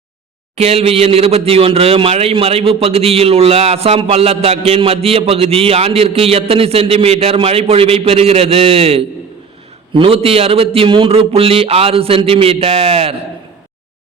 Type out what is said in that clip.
கேள்வி எண் 21. மழை மறைவு பகுதியில் உள்ள அசாம் பள்ளத்தாக்கின் மத்திய பகுதி ஆண்டிற்கு எத்தனை சென்டிமீட்டர் மழைப்பொழிவை பெறுகிறது? 163.6 சென்டிமீட்டர்.